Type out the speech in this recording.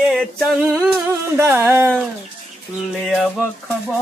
चंदा ले अब खबर।